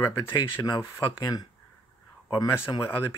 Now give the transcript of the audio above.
Reputation of fucking or messing with other